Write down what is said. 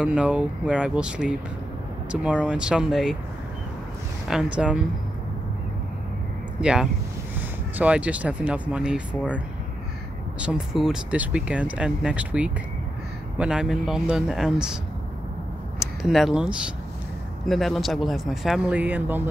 Don't know where I will sleep tomorrow and Sunday. And yeah, so I just have enough money for some food this weekend and next week when I'm in London and the Netherlands. In the Netherlands I will have my family. In London.